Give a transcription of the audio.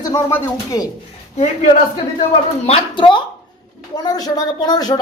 নর্মাদি উকে। এই পেয়ার আজকে নিতে পারবেন মাত্র 1500 টাকা, 1500।